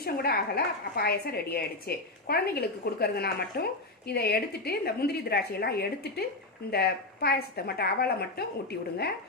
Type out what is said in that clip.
நிமிஷம் கூட ஆகலை, பாயசம் ரெடி ஆயிடுச்சு. குழந்தைங்களுக்கு கொடுக்கறதுனா மட்டும் இதை எடுத்துட்டு இந்த முந்திரி திராட்சையெல்லாம் எடுத்துட்டு இந்த பாயசத்தை மட்டும் அவலை மட்டும் ஊட்டி விடுங்க.